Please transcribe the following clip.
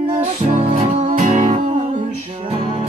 The sunshine.